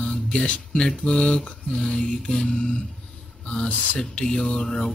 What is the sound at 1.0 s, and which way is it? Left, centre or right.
Mantra, left.